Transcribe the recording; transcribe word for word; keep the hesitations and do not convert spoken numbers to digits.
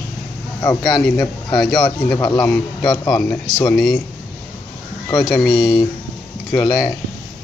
เอาก้านอินทยอดอินทผลัมยอดอ่อนเนี่ยส่วนนี้ ก็จะมีเกลือแร่